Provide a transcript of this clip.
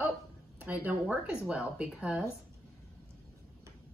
Oh, it don't work as well because